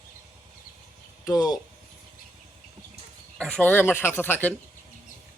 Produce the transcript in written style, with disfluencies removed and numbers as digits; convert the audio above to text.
তো সবাই আমার সাথে থাকেন।